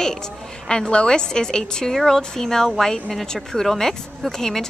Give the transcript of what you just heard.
And Lois is a 2-year-old female white miniature poodle mix who came into